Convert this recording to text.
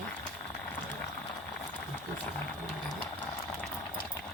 Voilà. On peut faire un peu regarder.